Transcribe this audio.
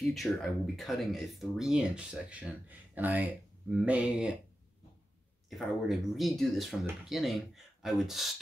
Future, I will be cutting a 3-inch section, and I may, if I were to redo this from the beginning, I would